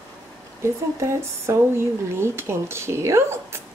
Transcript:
Isn't that so unique and cute?